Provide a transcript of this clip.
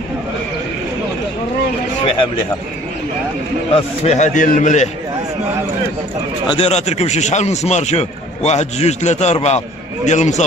الصفيحه مليحة، الصفيحه ديال المليح هذه راه تركب شي شحال من مسمار، شوف 1 2 3 4 ديال المسامر.